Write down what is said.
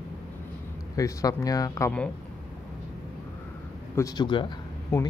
Dari strapnya kamu lucu juga, unik.